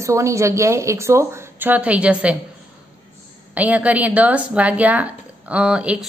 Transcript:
100ની જગ્યાએ 106 થઈ જશે. અહીંયા કરીએ 10 ભાગ્યા એક.